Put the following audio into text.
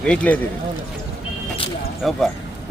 Wait లేదు ఇది. ఏమప్పా?